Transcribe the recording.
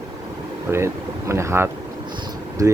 মানে হাত ধুয়ে।